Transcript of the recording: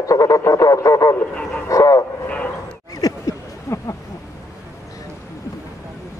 Chakradharpur के observer sir.